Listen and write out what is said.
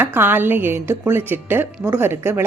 காலையில் எழுந்து குளிச்சுட்டு முருகருக்கு.